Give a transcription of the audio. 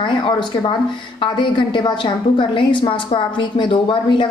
और उसके बाद आधे एक घंटे बाद शैम्पू कर लें। इस मास्क को आप वीक में 2 बार भी लगा।